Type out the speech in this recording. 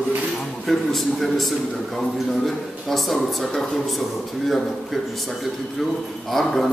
ქვეყნის ინტერესებიდან გამომდინარე, დასავლეთ საქართველოსა და მთლიანად ქვეყნის საკეთილდღეოდ არ.